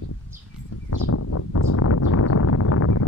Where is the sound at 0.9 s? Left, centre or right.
Left.